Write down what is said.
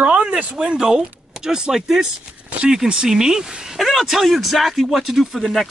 On this window, just like this, so you can see me, and then I'll tell you exactly what to do for the next.